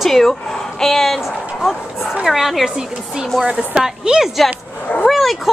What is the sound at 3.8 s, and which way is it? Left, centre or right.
Speech, centre.